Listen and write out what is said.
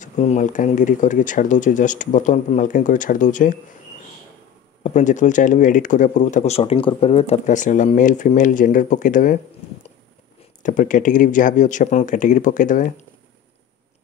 ମାଲକାନଗିରି କରିକି ଛାଡ଼ି ଦେଉଛି। ଜଷ୍ଟ ବର୍ତ୍ତମାନ ମାଲକାନଗିରି କରି ଛାଡ଼ି ଦେଉଛି। ଆପଣ ଯେତେବେଳେ ଚାହିଁଲେ ବି ଏଡ଼ିଟ୍ କରିବା ପୂର୍ବରୁ ତାକୁ ସର୍ଟିଂ କରିପାରିବେ। ତାପରେ ଆସିଗଲା mail, female, gender ପକାଇଦେବେ। ତାପରେ କ୍ୟାଟେଗୋରୀ ଯାହା ବି ଅଛି, ଆପଣ କ୍ୟାଟେଗୋରୀ ପକାଇଦେବେ।